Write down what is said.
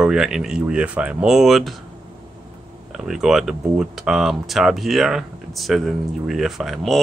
We are in UEFI mode. And we go at the boot tab here. It says in UEFI mode.